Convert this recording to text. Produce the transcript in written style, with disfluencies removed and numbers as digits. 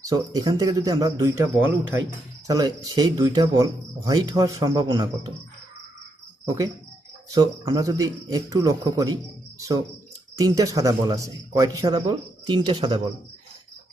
So এখান থেকে যদি আমরা দুইটা বল উঠাই, তাহলে সেই দুইটা বল হোয়াইট হওয়ার সম্ভাবনা কত? ওকে, সো আমরা যদি একটু লক্ষ্য করি, সো তিনটা সাদা বল আছে। কয়টি সাদা বল? তিনটা সাদা বল।